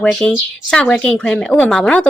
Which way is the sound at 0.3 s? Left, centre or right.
Centre.